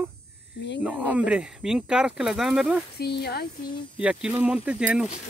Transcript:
Bien, no, hombre, bien caras que las dan, ¿verdad? Sí, ay, sí. Y aquí los montes llenos.